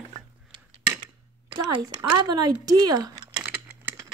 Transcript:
Guys, I have an idea.